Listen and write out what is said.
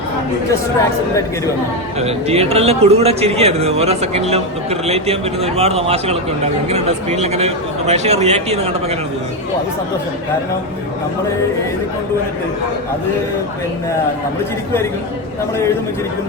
Just ഒരു accident ആയിട്ട് കയറി വന്നു. തിയേറ്ററിലെ കുടുകൂടെ ചിരിക്കായിരുന്നു. ഓരോ സെക്കൻഡിലും നമുക്ക് റിലേറ്റ് ചെയ്യാൻ പറ്റുന്ന ഒരുപാട് തമാശകളൊക്കെ ഉണ്ടായിരുന്നു. എങ്ങനെയുണ്ട് സ്ക്രീനിൽ എങ്ങനെ പ്രേക്ഷകർ റിയാക്ട് ചെയ്യുന്ന കണ്ടപ്പോൾ എങ്ങനെയാണ് തോന്നിയത്? ഓ, അത് സന്തോഷം. കാരണം നമ്മൾ എഴുതി കൊണ്ടുവന്നിട്ട് അത് പിന്നെ നമ്മൾ ചിരിക്കുമായിരിക്കും, നമ്മൾ എഴുതുമ്പോൾ ചിരിക്കും.